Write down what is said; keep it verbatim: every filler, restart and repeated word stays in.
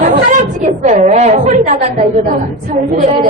사라지겠어. 허리 나간다 이러다가. 그래 그래.